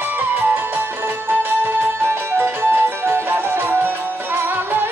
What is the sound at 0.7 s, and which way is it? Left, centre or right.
Music, right.